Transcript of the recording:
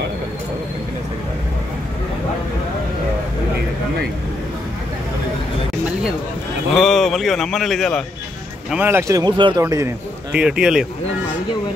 ಓ ಮಲ್ಲಿಗೆ ನಮ್ಮನೇಲಿ ಇದೆಯಲ್ಲ, ನಮ್ಮನೇಲಿ ಆ್ಯಕ್ಚುಲಿ 3 ಫ್ಲೇವರ್ ತೊಗೊಂಡಿದ್ದೀನಿ ಟೀಯಲ್ಲಿ.